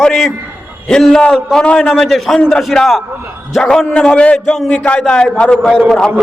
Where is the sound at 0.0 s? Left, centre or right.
Centre.